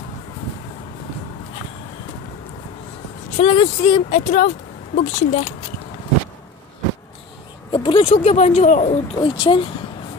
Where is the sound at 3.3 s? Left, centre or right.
Centre.